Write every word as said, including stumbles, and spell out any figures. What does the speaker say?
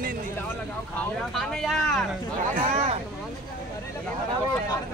खाना यार।